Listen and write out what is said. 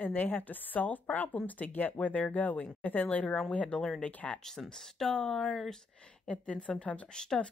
And they have to solve problems to get where they're going. And then later on, we had to learn to catch some stars. And then sometimes our stuff